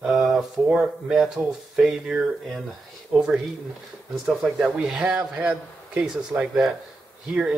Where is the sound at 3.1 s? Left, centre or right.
Right.